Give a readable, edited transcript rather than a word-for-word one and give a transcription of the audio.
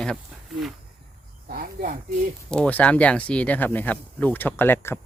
ครับ นี่ สามอย่างสี่ โอ้สามอย่างสี่นะครับนี่ครับ ลูกช็อกโกแลตครับ